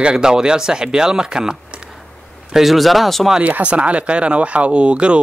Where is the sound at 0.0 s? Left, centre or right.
Right.